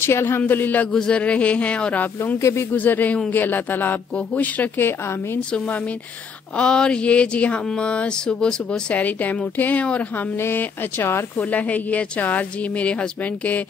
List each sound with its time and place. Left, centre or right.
0.0 s speech: left
0.9 s speech: centre
2.3 s speech: left
2.7 s speech: left
6.5 s speech: centre
10.3 s speech: left
11.5 s speech: centre